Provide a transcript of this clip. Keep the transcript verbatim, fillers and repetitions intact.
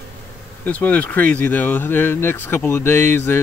This weather's crazy though. The next couple of days,